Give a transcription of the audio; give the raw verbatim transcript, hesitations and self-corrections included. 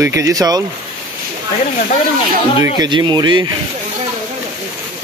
দুই কেজি চাউল, দুই কেজি মুড়ি।